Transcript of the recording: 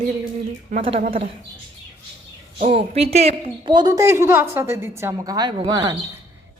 মাথাটা মাথাটা। ও পিঠে পদুতেই শুধু আছড়াতে দিচ্ছে আমাকে, হায় ভগবান।